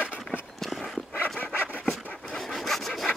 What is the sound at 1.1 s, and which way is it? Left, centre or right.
Dog, left.